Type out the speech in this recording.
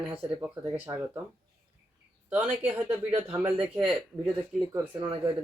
হ্যাচারির পক্ষ থেকে স্বাগতম। তো অনেকে হয়তো ভিডিও থাম্বনেল দেখে ভিডিওতে ক্লিক করছেন, অনেকে হয়তো।